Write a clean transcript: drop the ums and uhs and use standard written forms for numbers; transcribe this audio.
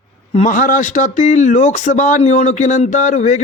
महाराष्ट्रातील लोकसभा निवडणुकीनंतर.